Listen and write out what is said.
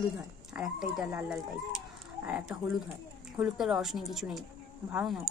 হলুদ হয়, আর একটা এটা লাল লাল টাইপ, আর একটা হলুদ হয়। হলুদটা রস নেই, কিছু নেই, ভালো না।